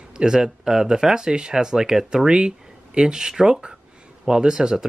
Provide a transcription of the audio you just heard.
Is that the Fastach has like a 3-inch stroke, while this has a